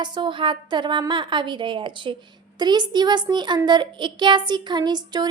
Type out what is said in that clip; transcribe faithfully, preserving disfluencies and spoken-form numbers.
હાથ ધરવામાં આવી રહ્યા છે. ત્રીસ દિવસની અંદર એક્યાસી ખનીજ ચોરી.